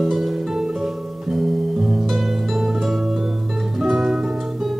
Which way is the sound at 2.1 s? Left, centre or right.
Centre.